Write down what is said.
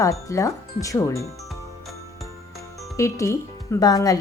পাতলা ঝোল। এটি বাঙালি।